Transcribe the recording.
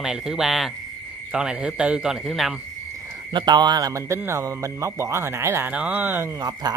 Này là thứ ba, con này là thứ tư, con này thứ năm. Nó to là mình tính là mình móc bỏ hồi nãy là nó ngộp thở.